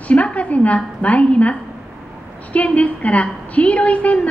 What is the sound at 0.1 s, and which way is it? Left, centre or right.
A woman's voice, left.